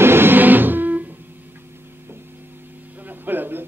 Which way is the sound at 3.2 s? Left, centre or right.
Right.